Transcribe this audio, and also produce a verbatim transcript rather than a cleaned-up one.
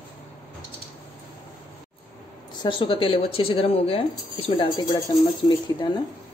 सरसों का तेल है वो अच्छे से गर्म हो गया है। इसमें डालते एक बड़ा चम्मच मेथी दाना।